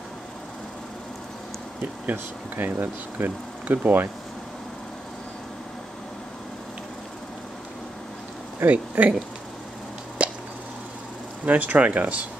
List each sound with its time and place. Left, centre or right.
2.0 s speech: right
8.6 s speech: right
10.2 s hiccup: right
11.4 s speech: right